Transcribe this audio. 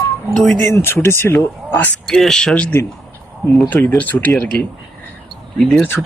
2 দিন ছুটি ছিল, আজকে শেষ দিন, মূলত ঈদের ছুটি আর কি। ঈদের ছুটি।